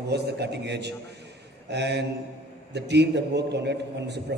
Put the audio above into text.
Was the cutting edge. And the team that worked on it, on Mr.